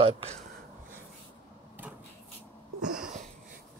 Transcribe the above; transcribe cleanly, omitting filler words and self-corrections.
Type.